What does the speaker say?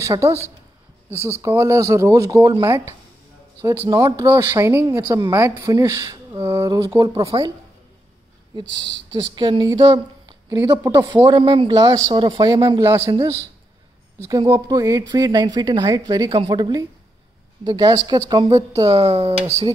Shutters. This is called as a rose gold matte. So it's not shining, it's a matte finish rose gold profile. This can either put a 4 mm glass or a 5 mm glass in this. This can go up to 8 feet, 9 feet in height very comfortably. The gaskets come with silicone.